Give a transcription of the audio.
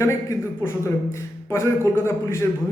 এখানে কিন্তু প্রশ্ন তোলে। পাশাপাশি কলকাতা পুলিশের ভূমিকা।